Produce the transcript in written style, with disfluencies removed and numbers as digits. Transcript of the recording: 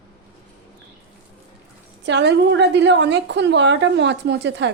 চালের গুঁড়োটা দিলে অনেকক্ষণ বড়াটা মচমচে থাকে।